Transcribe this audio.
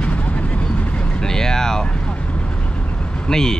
เลี้ยว นี่